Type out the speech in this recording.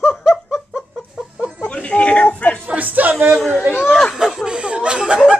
What is air freshener? First time I ever ate air freshener before.